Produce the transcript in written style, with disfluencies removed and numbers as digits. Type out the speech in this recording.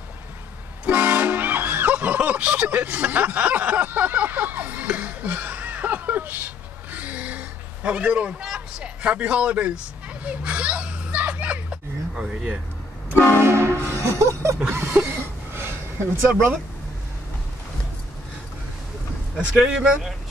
Oh shit! Have a good one. Happy holidays. Okay, yeah. What's up, brother? I scare you, man?